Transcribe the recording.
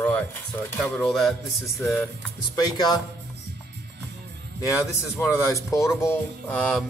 Right, so I covered all that. This is the speaker. Now this is one of those portable.